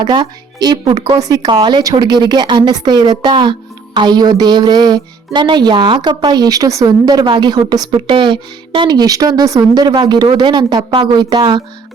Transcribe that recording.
ಆಗ ಈ ಪುಟ್ಕೋಸಿ ಕಾಲೇಜ್ ಹುಡುಗಿರಿಗೆ ಅನ್ನಿಸ್ತೇ ಇರತ್ತಾ, ಅಯ್ಯೋ ದೇವ್ರೇ, ನನ್ನ ಯಾಕಪ್ಪ ಎಷ್ಟು ಸುಂದರವಾಗಿ ಹುಟ್ಟಿಸ್ಬಿಟ್ಟೆ, ನನಗೆ ಇಷ್ಟೊಂದು ಸುಂದರವಾಗಿರೋದೇ ನನ್ನ ತಪ್ಪಾಗೋಯ್ತಾ?